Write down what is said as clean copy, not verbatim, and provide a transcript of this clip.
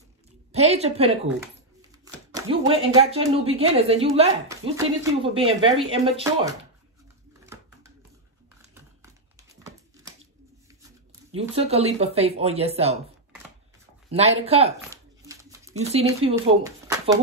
Page of Pentacles. You went and got your new beginnings and you left. You see these people for being very immature. You took a leap of faith on yourself. Knight of Cups. You see these people for who